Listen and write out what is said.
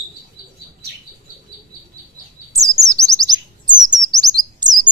(no speech)